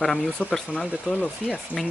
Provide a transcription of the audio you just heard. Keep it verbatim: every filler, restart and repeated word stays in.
Para mi uso personal de todos los días. Me